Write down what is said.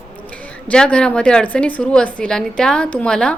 ज्या घरामध्ये अडचणी सुरू असतील आणि त्या तुम्हाला.